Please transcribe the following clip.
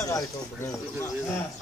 Ait oldu.